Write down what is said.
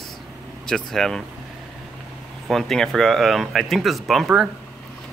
Just to have them. One thing I forgot, I think this bumper.